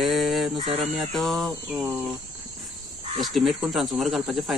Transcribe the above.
ते नुसार आमी आतां एस्टिमेट करून ट्रान्सफॉर्मर घालपाचें.